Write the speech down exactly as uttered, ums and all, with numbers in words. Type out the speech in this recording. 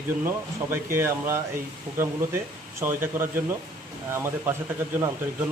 এই জন্য সবাইকে আমরা এই প্রোগ্রামগুলোতে সহযোগিতা করার জন্য, আমাদের পাশে থাকার জন্য আন্তরিক ধন্যবাদ।